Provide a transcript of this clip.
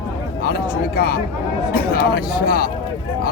250 টাকা, 250।